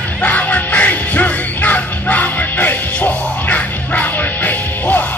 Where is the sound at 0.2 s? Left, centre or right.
Left.